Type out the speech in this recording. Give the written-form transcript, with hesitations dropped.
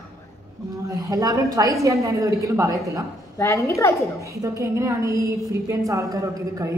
എല്ലാവരും ട്രൈ ചെയ്യാൻ ഞാനിത് ഒരിക്കലും പറയത്തില്ല. വേണമെങ്കിൽ ട്രൈ ചെയ്തോ. ഇതൊക്കെ എങ്ങനെയാണ് ഈ ഫിലിപ്പീൻസ് ആൾക്കാരൊക്കെ ഇത്?